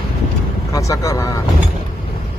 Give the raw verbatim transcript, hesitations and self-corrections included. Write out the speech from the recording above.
Kaçakar ha.